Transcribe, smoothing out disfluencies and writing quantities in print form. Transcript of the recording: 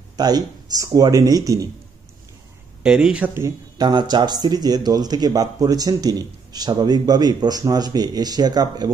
তাই স্কোয়াডে নেই তিনি। এরই সাথে টানা 4 সিরিজে দল থেকে বাদ পড়েছেন তিনি। স্বাভাবিকভাবেই প্রশ্ন আসবে, এশিয়া কাপ এবং